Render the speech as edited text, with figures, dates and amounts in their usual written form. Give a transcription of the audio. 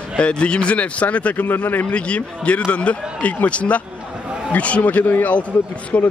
Evet, ligimizin efsane takımlarından Emre Giyim geri döndü ilk maçında. Güçlü Makedonya'yı 6-4'lük skorla.